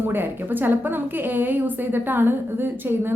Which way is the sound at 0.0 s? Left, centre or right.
Right.